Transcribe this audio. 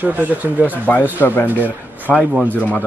পেয়ে যাচ্ছেন viewers Biostar ব্র্যান্ডের 510 মাদার।